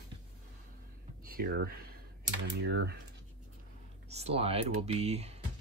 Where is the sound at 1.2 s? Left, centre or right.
Right.